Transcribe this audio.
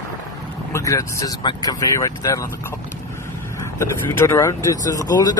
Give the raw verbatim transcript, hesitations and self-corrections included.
Look at that, it says McCafe right there on the cup. And if you turn around, it says Golden.